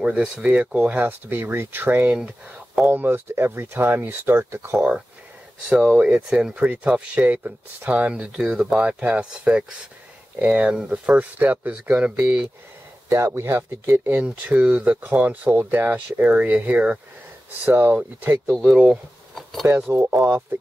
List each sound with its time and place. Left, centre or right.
0.0 s speech: centre; by 2.0 s right
2.0 s speech: centre
2.9 s speech: right
4.4 s speech: right
5.7 s speech: right
13.1 s speech: right
19.9 s speech: right